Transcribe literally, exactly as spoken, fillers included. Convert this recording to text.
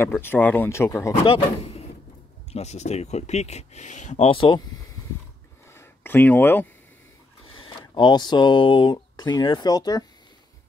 Separate throttle and choke are hooked up. Let's just take a quick peek. Also, clean oil. Also, clean air filter.